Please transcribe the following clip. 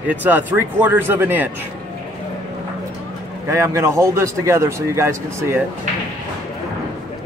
It's 3/4 of an inch. Okay, I'm going to hold this together so you guys can see it.